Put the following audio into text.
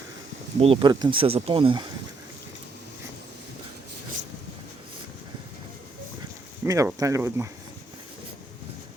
Було перед тим все заповнено. Міротель видно.